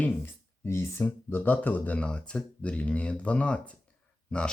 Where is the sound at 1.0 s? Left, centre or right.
Left.